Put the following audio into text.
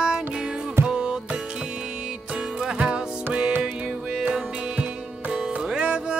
You hold the key to a house where you will be forever.